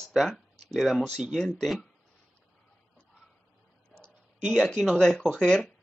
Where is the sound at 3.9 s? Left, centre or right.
Centre.